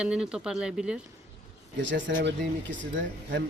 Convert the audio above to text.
Kendini toparlayabilir. Geçen sene verdiğim ikisi de hem